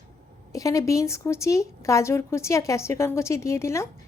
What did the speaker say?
এখানে বিনস কুচি, গাজর কুচি আর ক্যাপসিকাম কুচি দিয়ে দিলাম।